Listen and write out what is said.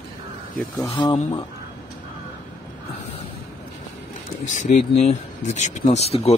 Йокогама. Средняя, 2015 год.